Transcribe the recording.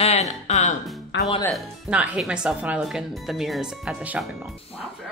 And I want to not hate myself when I look in the mirrors at the shopping mall. Wow.